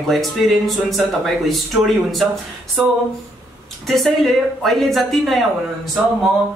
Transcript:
Experience हुन्छ, तपाईको story हुन्छ। सो त्यसैले अहिले जति नयाँ हुनुहुन्छ, म।